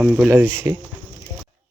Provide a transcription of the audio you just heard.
আমি বলে দিচ্ছি।